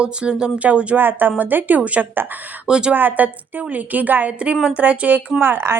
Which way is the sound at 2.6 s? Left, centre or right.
Centre.